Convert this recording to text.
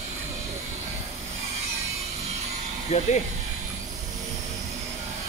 Jadi.